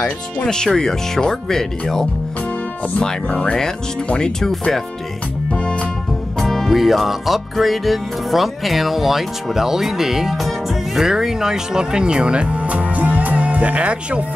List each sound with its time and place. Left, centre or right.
0.4 s speech: centre
5.5 s music: left
6.4 s music: centre; by 14.2 s right